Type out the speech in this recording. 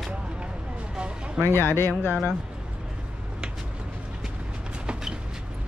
Mang dài đi không sao đâu.